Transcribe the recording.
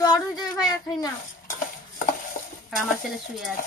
জ্বর হয়ে যাবে ভাই, আর খাই না। আর আমার ছেলে শুয়ে আছে।